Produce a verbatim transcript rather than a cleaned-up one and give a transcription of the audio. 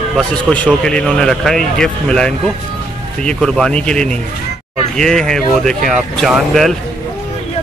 बस इसको शो के लिए इन्होंने रखा है, गिफ्ट मिला है इनको, तो ये कुर्बानी के लिए नहीं है। और ये है वो देखें आप चांद बैल।